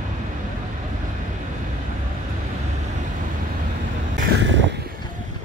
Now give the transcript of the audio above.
(no speech)